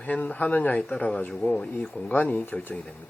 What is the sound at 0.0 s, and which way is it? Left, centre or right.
Speech, left.